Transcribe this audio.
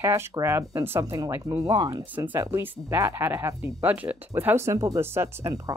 Cash grab than something like Mulan, since at least that had a hefty budget. With how simple the sets and props